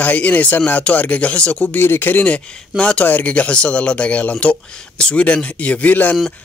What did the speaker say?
Inaysan NATO argagixisa ku biiri karine, NATO ay argagixisada la dagaalanto. Sweden iyo Finland.